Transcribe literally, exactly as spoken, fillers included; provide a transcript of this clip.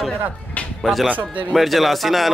Merge la, merge la Sinaia.